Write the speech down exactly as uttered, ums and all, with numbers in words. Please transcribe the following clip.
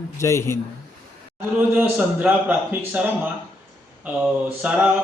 જય હિન્દ. આજરોજ સંધરા પ્રાથમિક શાળામાં અ, શાળા.